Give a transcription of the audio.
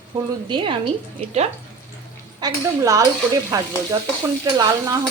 হলুদ দিয়ে আমি এটা একদম লাল করে ভাজবো। যতক্ষণ এটা লাল না হবে।